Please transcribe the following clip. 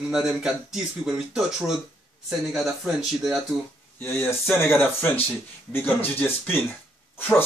None of them can diss we when we touch road. Senegal the Frenchy there too. Yeah, Senegal the Frenchy. Big up DJ Spin. Cross.